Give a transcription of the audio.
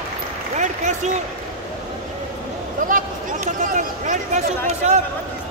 Right pasu. Right pasu.